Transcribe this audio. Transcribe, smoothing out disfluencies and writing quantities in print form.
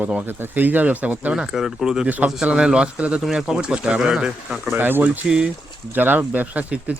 তোমাকে। তা সেই হিসাবে ব্যবসা করতে হবে না, যে সব ক্যারেটগুলো দেখতে পাচ্ছ সামনে। চালানে লস খেলে তো তুমি আর প্রফিট করতে পারবে না। তাই বলছি, যারা ব্যবসা শিখতে।